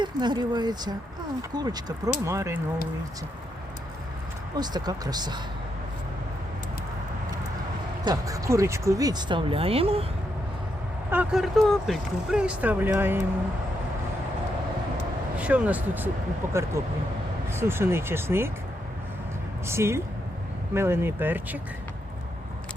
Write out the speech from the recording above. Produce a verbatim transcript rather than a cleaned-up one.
Нагрівається, а курочка промариновується. Ось така краса. Так, курочку відставляємо, а картопельку приставляємо. Що в нас тут по картоплі? Сушений чесник, сіль, мелений перчик.